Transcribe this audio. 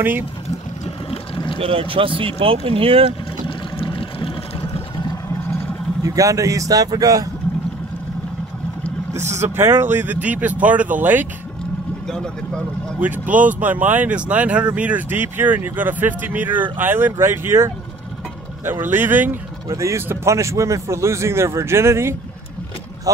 Got our trusty boatman here. Uganda, East Africa. This is apparently the deepest part of the lake, which blows my mind. It's 900 meters deep here, and you've got a 50-meter island right here that we're leaving, where they used to punish women for losing their virginity.